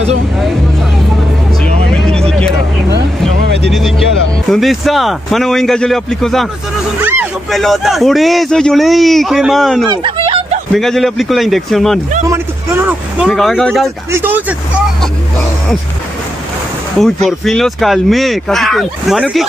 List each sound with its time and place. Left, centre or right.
1.9 s vehicle: centre
3.4 s music: right
4.5 s a man's voice: centre
9.8 s a sound: right
10.7 s a man's voice: centre
12.3 s vehicle: centre
13.8 s speech: centre
17.0 s a man's voice: centre